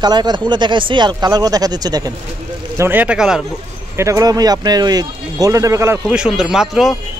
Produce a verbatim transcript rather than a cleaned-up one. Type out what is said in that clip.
Colour একটা খুলে দেখাইছি আর কালারগুলো দেখা দিচ্ছি দেখেন। যেমন এটা কালার, এটা গুলো আমি আপনার ওই গোল্ডেন টাইপের কালার, খুবই সুন্দর, মাত্র।